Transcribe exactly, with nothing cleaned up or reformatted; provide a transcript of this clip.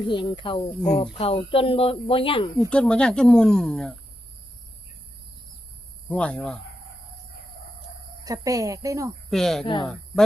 เหียงเขากอบเขาจนบ่บ่ยั่ง จนมาย่างจนมุนเนี่ย ห่วยว่ะ ก็แปลกได้เนาะ แปลกเนาะ